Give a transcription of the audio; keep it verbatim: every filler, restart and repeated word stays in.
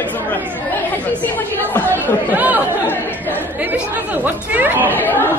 Wait, has she seen what she looks like? No. Maybe she doesn't want to.